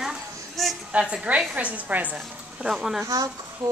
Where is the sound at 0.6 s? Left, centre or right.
Centre.